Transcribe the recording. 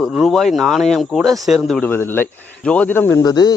ரூபாய் நாணயம் கூட சேர்ந்து விடுவதில்லை. ஜோதிடம் என்பது